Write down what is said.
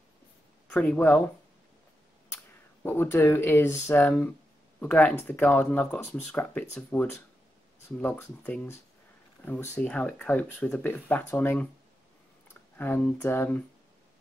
Pretty well. What we'll do is we'll go out into the garden. I've got some scrap bits of wood, some logs and things, and we'll see how it copes with a bit of batoning and